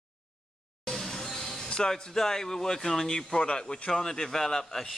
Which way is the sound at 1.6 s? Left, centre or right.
Centre.